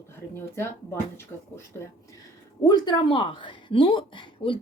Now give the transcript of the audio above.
Гривень. Оця баночка коштує. Ультрамаг. Ну,